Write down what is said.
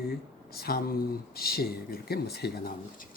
3, 10 이렇게 뭐 세 개가 나오는 거죠.